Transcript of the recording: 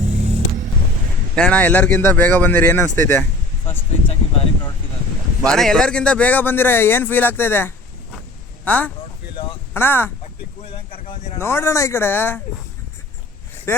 ಅಣ್ಣ, ಎಲ್ಲರಿಗಿಂತ ಬೇಗ ಬಂದಿರಿ, ಏನು ಅನಿಸ್ತೈತೆ? ಫಸ್ಟ್ ರೀಚ್ ಆಗಿ ಭಾರಿ ಪ್ರೌಡ್ ಫೀಲ್ ಆಗುತ್ತೆ. ಅಣ್ಣ, ಎಲ್ಲರಿಗಿಂತ ಬೇಗ ಬಂದಿರ, ಏನು ಫೀಲ್ ಆಗ್ತೈತೆ? ಹಾ ಅಣ್ಣ, ನೋಡ್ರಣ ಈ ಕಡೆ.